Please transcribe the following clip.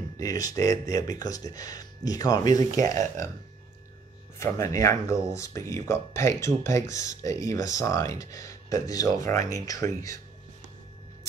They just stayed there because you can't really get at them from any angles, because you've got two pegs at either side, but there's overhanging trees.